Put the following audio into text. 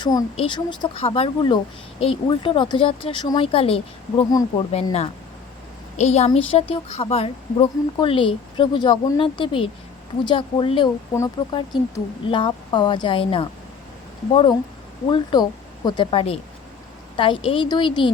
এই সমস্ত খাবারগুলো এই উল্টো রথযাত্রার সময়কালে গ্রহণ করবেন না। এই আমিষ জাতীয় খাবার গ্রহণ করলে প্রভু জগন্নাথ দেবের পূজা করলেও কোনো প্রকার কিন্তু লাভ পাওয়া যায় না, বরং উল্টো হতে পারে। তাই এই দুই দিন।